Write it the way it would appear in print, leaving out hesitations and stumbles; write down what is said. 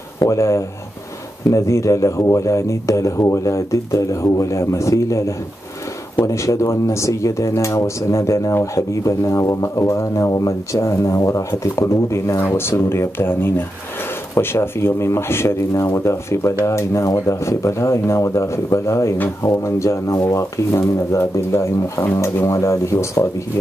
ولا نذير له ولا ند له ولا ضد له ولا مثيل له. ونشهد أن سيدنا وسندنا وحبيبنا ومأوانا وملجأنا وراحة قلوبنا وسرور أبداننا وشافي يوم محشرنا ودافع بلائنا ودافع بلائنا ودافع بلائنا ومنجانا وواقينا من عذاب الله محمد وعلى آله وصحبه.